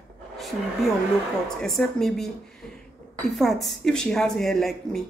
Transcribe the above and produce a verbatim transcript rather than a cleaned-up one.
She will be on low cut, except maybe, in fact, if she has hair like me.